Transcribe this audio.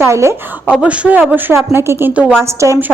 চাইলে অবশ্যই অবশ্যই আপনাকে কিন্তু ওয়াচ টাইম।